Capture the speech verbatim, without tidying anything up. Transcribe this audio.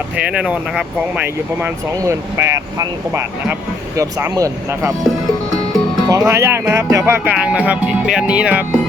แท้แน่นอนนะครับ ของใหม่อยู่ประมาณ สองหมื่นแปดพัน กว่าบาทนะครับ เกือบ สามหมื่นนะครับ ของหายากนะครับแถวภาคกลางนะครับแบรนด์นี้นะครับ